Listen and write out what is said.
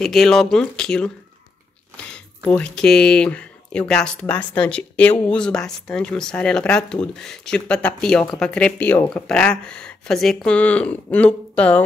Peguei logo 1 quilo, porque eu gasto bastante, eu uso bastante mussarela pra tudo. Tipo pra tapioca, pra crepioca, pra fazer no pão.